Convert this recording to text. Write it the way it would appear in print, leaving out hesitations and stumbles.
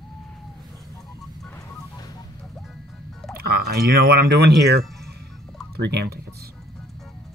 You know what I'm doing here. 3 game tickets.